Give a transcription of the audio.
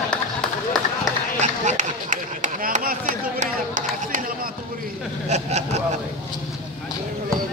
Nada más así tú brillas, así nada más tú brillas.